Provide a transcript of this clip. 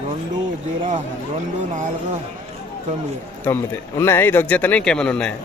20249. 9 ఉన్నాయా? ఇది ఒక జతనే, ఇంకేమైనా ఉన్నాయా?